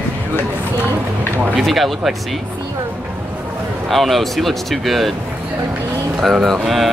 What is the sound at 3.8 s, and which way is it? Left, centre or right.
A woman's voice, centre.